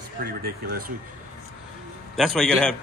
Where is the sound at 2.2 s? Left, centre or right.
Centre.